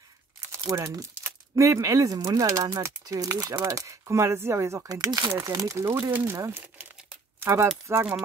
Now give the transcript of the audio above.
Oder neben Alice im Wunderland natürlich. Aber guck mal, das ist ja jetzt auch kein Disney, das ist ja Nickelodeon, ne? Aber sagen wir mal,